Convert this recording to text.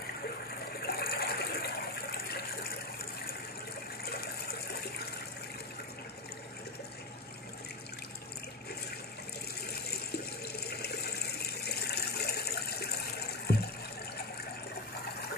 (no speech)